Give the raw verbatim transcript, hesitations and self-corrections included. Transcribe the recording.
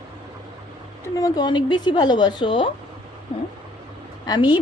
তুমি আমাকে অনেক বেশি ভালোবাসো। হুম? আমি।